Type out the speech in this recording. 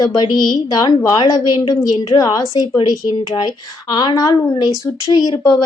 படி தான் வாழ வேண்டும் என்று ஆசைப்படுகின்றாய். ஆனால் உன்னை சுற்றி இருப்பவர்.